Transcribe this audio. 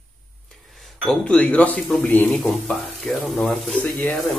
Ho avuto dei grossi problemi con Parker 96R.